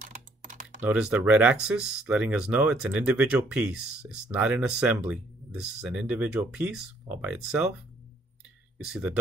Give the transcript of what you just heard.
Notice the red axis letting us know it's an individual piece. It's not an assembly. This is an individual piece all by itself. You see the